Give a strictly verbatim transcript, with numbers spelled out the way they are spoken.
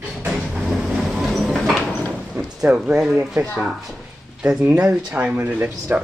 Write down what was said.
It's still really efficient. There's no time when the lift stops.